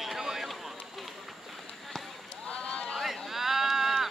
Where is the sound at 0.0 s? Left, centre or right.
Centre.